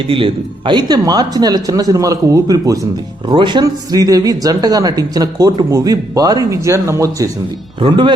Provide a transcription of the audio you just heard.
లేదు. అయితే మార్చి నెల చిన్న సినిమాలకు ఊపిరి పోసింది. రోషన్, శ్రీదేవి జంటగా నటించిన కోర్టు మూవీ భారీ విజయాన్ని నమోదు చేసింది.